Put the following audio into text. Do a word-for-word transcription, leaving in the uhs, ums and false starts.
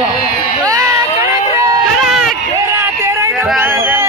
तेरा तेरा.